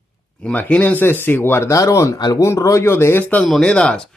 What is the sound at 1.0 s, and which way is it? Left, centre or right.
Speech, left.